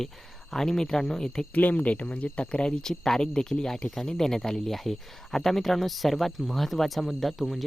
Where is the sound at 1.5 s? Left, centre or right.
Left.